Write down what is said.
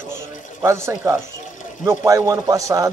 Quase 100 cachos. Meu pai, o ano passado,